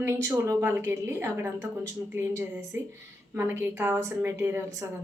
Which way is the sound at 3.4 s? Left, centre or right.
Right.